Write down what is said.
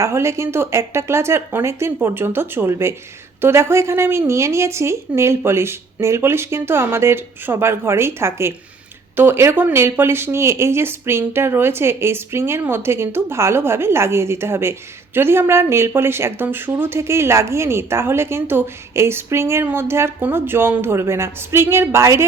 তাহলে কিন্তু একটা ক্লাচার অনেক দিন পর্যন্ত চলবে। তো দেখো, এখানে আমি নিয়ে নিয়েছি nail polish. Nail polish কিন্তু আমাদের সবার ঘরেই থাকে। তো এরকম নেল পলিশ নিয়ে এই যে স্প্রিংটা রয়েছে, এই স্প্রিংয়ের মধ্যে কিন্তু ভালোভাবে লাগিয়ে দিতে হবে। যদি আমরা নেল পলিশ একদম শুরু থেকেই লাগিয়ে নিই, তাহলে কিন্তু এই স্প্রিংয়ের মধ্যে আর কোনো জং ধরবে না। স্প্রিংয়ের বাইরে।